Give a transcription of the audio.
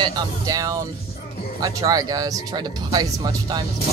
I'm down. I try, guys. I tried to buy as much time as possible.